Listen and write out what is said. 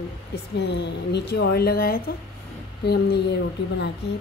इसमें नीचे ऑयल लगाया था, फिर हमने ये रोटी बना के।